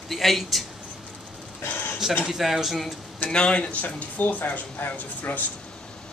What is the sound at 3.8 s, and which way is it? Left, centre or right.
Speech, left.